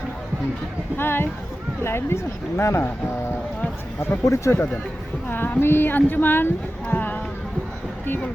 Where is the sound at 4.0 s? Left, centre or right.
Left.